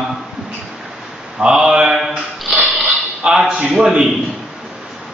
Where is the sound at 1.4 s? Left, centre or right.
Centre.